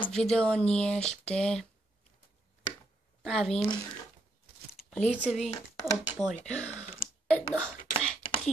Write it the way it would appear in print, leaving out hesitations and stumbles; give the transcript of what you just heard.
Видео ние ще правим лицеви опори. 1, 2, 3.